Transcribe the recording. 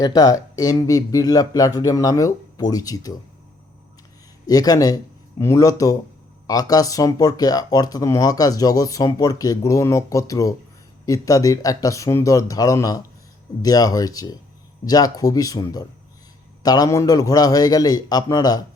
এটা MB Birla planetarium নামেও পরিচিত। এখানে মূলত আকাশ সম্পর্কে, অর্থাৎ মহাকাশ জগৎ সম্পর্কে, গ্রহ নক্ষত্র ইত্যাদির একটা সুন্দর ধারণা দেওয়া হয়েছে, যা খুবই সুন্দর। তারামণ্ডল ঘোরা হয়ে গেলেই আপনারা।